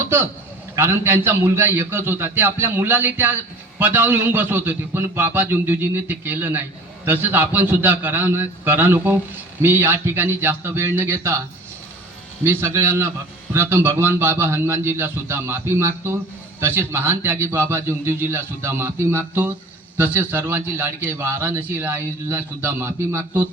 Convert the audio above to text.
होतं, कारण त्यांचा मुलगा एकच होता. ते आपल्या मुलाला त्या पदावर येऊन बसवत होते, पण बाबा जुमदेवजीने ते केलं नाही. तसंच आपण सुद्धा करा नको. मी या ठिकाणी जास्त वेळ न घेता मी सगळ्यांना प्रथम भगवान बाबा हनुमानजीला सुद्धा माफी मागतो, तसेच महान त्यागी बाबा जुमदेवजीला सुद्धा माफी मागतो, तसेच सर्वांची लाडके वाराणसी आईला सुद्धा माफी मागतो.